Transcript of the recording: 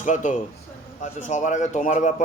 কত? আচ্ছা, সবার আগে তোমার ব্যাপার।